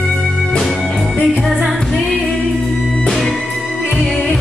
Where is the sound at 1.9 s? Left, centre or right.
Centre.